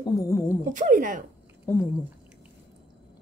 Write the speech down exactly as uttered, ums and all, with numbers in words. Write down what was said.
어머, 어머, 어머. 거품이 나요. 어머, 어머.